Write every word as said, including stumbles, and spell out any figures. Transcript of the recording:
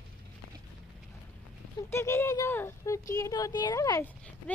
कुत्ते के लिए जो चीज होती है ना गाइस।